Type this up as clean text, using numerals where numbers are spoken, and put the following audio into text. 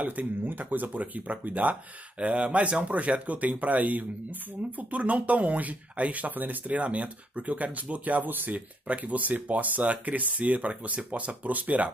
Tem muita coisa por aqui para cuidar, mas é um projeto que eu tenho para ir num futuro não tão longe. A gente está fazendo esse treinamento porque eu quero desbloquear você, para que você possa crescer, para que você possa prosperar.